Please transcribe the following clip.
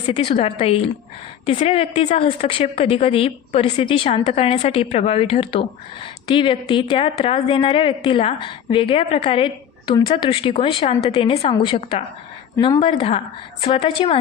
परिस्थिती सुधारता येईल. तिसऱ्या व्यक्तीचा हस्तक्षेप कधीकधी परिस्थिती शांत करण्यासाठी प्रभावी ठरतो. ती व्यक्ती त्या त्रास देणाऱ्या व्यक्तीला वेगळ्या प्रकारे तुमचा दृष्टिकोन शांततेने सांगू शकता. नंबर 10, स्वतःची.